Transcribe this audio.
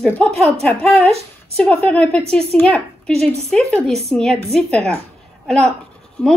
Tu veux pas perdre ta page, tu vas faire un petit signet. Puis j'ai décidé de faire des signets différents. Alors, mon